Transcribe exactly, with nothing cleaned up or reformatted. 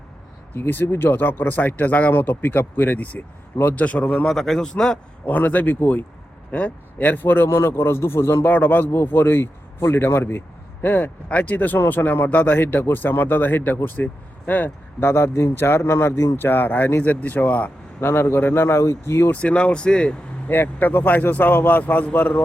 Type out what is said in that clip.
কি কিছু বুঝছ, চক্কর সাইডটা জায়গা মতো পিক আপ করে দিছে। লজ্জা সরমের মাথা খাইছস না, ওখানে যাবি কই? হ্যাঁ, এরপরে মনে করস দুপুর যখন বারোটা বাজবো, পরে ওই ফল্লিটা মারবি। হ্যাঁ, আইছি তো সমস্যা নেই, আমার দাদা হেডটা করছে, আমার দাদা হেডটা করছে। হ্যাঁ, দাদার দিন চার, নানার দিন চার, আয় নিজের দিশা নানার ঘরে নানা ওই কি উঠছে না উঠছে, একটা তো পাইছো চাওয়া বা পাঁচবার।